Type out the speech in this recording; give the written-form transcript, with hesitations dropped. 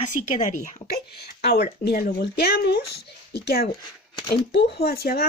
Así quedaría, ¿ok? Ahora, mira, lo volteamos y ¿qué hago? Empujo hacia abajo.